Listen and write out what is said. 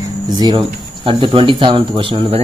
0. அடுத்து 27th question வந்து பார்த்தீங்கன்னா.